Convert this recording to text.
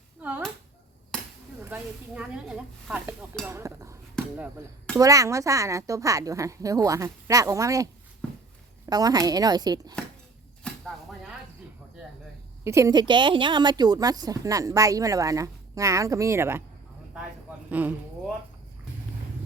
เออ ใบที่งานนี่แหละขาดติดออกติดออกแล้ว แล้วไปเลย ตัวล่างมาซ่านะตัวผาดอยู่ฮะหัวฮะลากออกมาเลย ลากมาให้ไอ้หน่อยสิ ด่างออกมายังสิขอแจ้งเลย อยู่ทิมเทแจ้ยังเอามาจูดมานั่นใบมันละบานะงามันก็มีละบา มันตายซะก่อนมัน อืม โดด